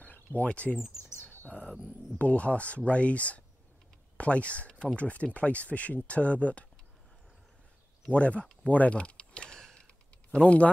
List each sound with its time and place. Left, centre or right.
0.0 s a sound: left
0.5 s speech: left
1.2 s bird: left
2.1 s speech: left
8.1 s speech: left
8.6 s a sound: left; by 9.8 s centre
10.4 s speech: left